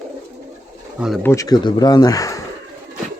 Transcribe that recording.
Ale boćki odebrane.